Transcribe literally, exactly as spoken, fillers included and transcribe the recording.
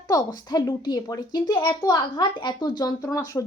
অবস্থায় লুটিয়ে পড়ে। কিন্তু এত আঘাত, এত যন্ত্রণা সহ্য।